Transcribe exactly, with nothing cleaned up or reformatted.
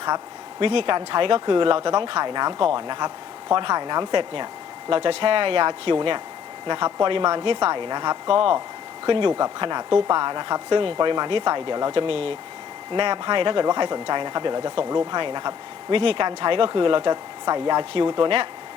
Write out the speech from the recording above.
ครับวิธีการใช้ก็คือเราจะต้องถ่ายน้ำก่อนนะครับ พอถ่ายน้ำเสร็จเนี่ยเราจะแช่ยาคิวเนี่ยนะครับปริมาณที่ใส่นะครับก็ขึ้นอยู่กับขนาดตู้ปลานะครับ ซึ่งปริมาณที่ใส่เดี๋ยวเราจะมี แนบให้ถ้าเกิดว่าใครสนใจนะครับ เดี๋ยวเราจะส่งรูปให้นะครับ วิธีการใช้ก็คือเราจะใส่ยาคิวตัวเนี้ย